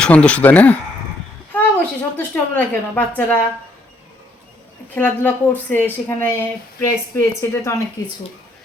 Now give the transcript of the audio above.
সন্তুষ্ট, তাই না? হ্যাঁ, অবশ্যই সন্তুষ্ট হবে না কেন? বাচ্চারা খেলাধুলা করছে, সেখানে প্রাইজ পেয়েছে, এটা তো অনেক কিছু।